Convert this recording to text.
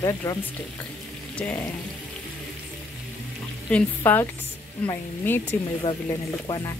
That drumstick. Damn. In fact, my meat imeiva vile nilikuwa.